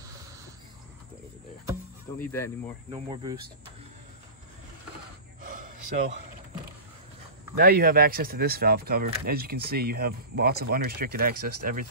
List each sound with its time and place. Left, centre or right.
2.1 s speech: centre
2.9 s speech: centre
5.4 s gasp: right
7.5 s speech: right